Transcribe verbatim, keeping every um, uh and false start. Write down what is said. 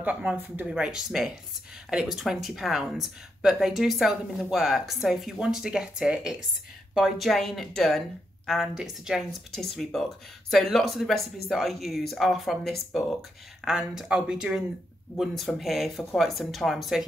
I got mine from W H Smith's and it was twenty pounds, but they do sell them in the works. So if you wanted to get it, it's by Jane Dunn and it's the Jane's Patisserie book. So lots of the recipes that I use are from this book, and I'll be doing ones from here for quite some time. So if